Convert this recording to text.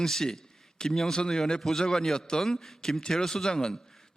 당시 김영선 의원의 보좌관이었던 김태열 소장은